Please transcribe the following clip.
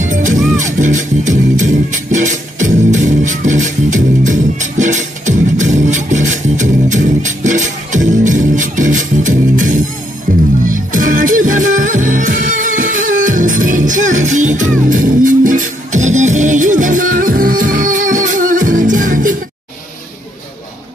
పాడుదమా స్వేచ్ఛా గీతం, ఎగరేయుదమా జాతి.